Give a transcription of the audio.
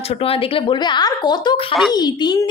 ছোট মা দেখলে বলবে আর কত খাবি, 3।